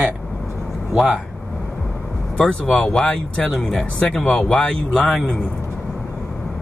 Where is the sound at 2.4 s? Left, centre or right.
Centre.